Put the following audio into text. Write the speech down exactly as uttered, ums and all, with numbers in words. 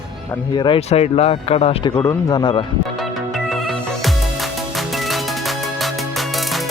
आणि हे राईट साईडला कडा आष्टीकडून जाणारा.